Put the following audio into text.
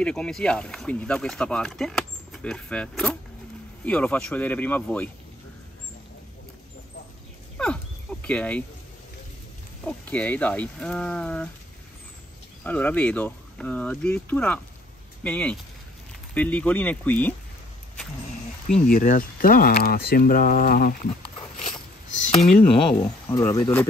Come si apre, quindi da questa parte, perfetto. Io lo faccio vedere prima a voi. Ah, ok, ok, dai. Allora vedo addirittura, vieni, vieni, pellicoline qui. Quindi in realtà sembra simil nuovo. Allora vedo le